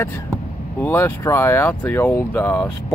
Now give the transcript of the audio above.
Let's try out the old